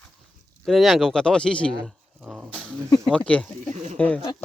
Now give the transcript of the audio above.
Kena nyangka katawa sisi. Oh. Oke.